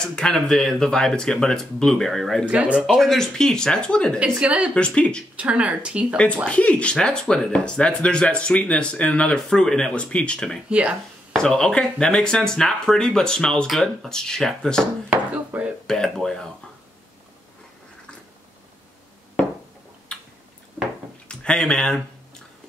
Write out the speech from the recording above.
Kind of the vibe it's getting, but it's blueberry, right? Is that what it, oh, and there's peach. That's what it is. It's gonna there's peach. Turn our teeth up. It's peach. That's what it is. There's that sweetness in another fruit, and it was peach to me. Yeah. So, okay, that makes sense. Not pretty, but smells good. Let's check this. Go for it. Bad boy out. Hey, man.